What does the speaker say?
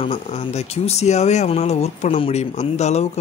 அந்த கியூசியாகவே அவனால் ஒர்க் பண்ண முடியும். அந்த அளவுக்கு.